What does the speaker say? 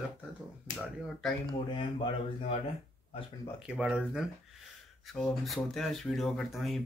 लगता है तो डालिए। और टाइम हो रहे हैं 12 बजने वाले हैं, 5 मिनट बाकी है 12 बजने में। सो हम सोते हैं, इस वीडियो करता हूँ।